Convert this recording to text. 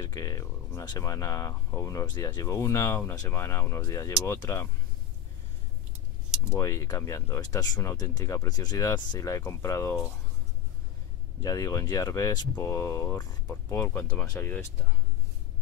Que una semana o unos días llevo una, una semana, unos días llevo otra. Voy cambiando. Esta es una auténtica preciosidad y la he comprado, ya digo, en Gearbest por cuánto me ha salido esta.